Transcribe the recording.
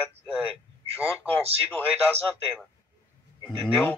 Junto com o Cido, o Rei das Antenas. Entendeu?